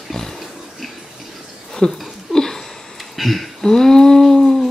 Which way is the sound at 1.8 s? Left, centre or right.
Centre.